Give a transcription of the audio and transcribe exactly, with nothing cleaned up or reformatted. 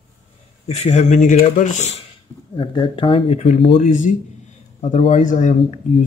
If you have many grabbers at that time it will more easy, otherwise I am using.